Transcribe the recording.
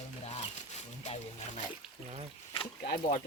काय बोलणार नाही. काय बॉटल.